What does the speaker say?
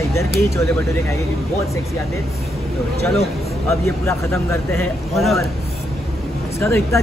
इधर के ही छोले भटूरे खाएंगे क्योंकि बहुत सेक्सी आते हैं। तो चलो अब ये पूरा ख़त्म करते हैं। और इसका तो इतना।